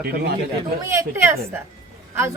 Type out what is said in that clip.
तुम्ही एकटे असता. अजून.